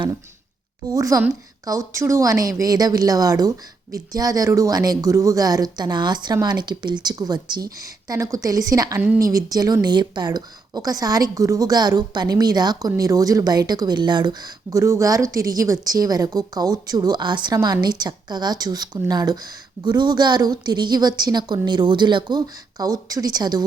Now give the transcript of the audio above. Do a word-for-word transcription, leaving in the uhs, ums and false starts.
పూర్వం కౌత్సుడు అనే పేద పిల్లవాడు విద్యాధరుడు అనే గురువుగారు తన ఆశ్రమానికి పిలుచుకువచ్చి తనకు తెలిసిన అన్ని విద్యలు నేర్పాడు. ఒకసారి గురువుగారు పని మీద కొన్ని రోజులు బయటకు వెళ్ళాడు. గురువుగారు తిరిగి వచ్చే వరకు కౌత్సుడు ఆశ్రమాన్ని చక్కగా చూసుకున్నాడు. గురువుగారు తిరిగి వచ్చిన కొన్ని రోజులకు కౌత్సుడి చదువు.